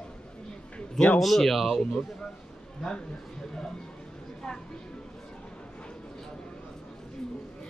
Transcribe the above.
Zor bir şey ya Onur.